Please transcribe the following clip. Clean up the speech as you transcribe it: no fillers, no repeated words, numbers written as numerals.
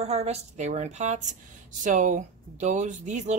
Harvest. They were in pots. So these little